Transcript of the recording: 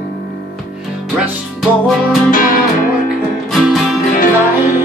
Rest for my workers.